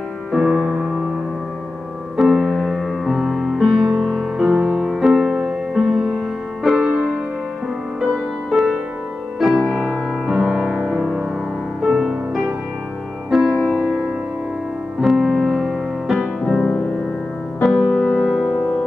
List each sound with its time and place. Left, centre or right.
0.3 s music: centre
2.1 s music: centre
4.4 s music: centre
6.9 s music: centre
8.5 s music: centre
11.0 s music: centre
15.0 s music: centre
16.4 s music: centre
17.7 s music: centre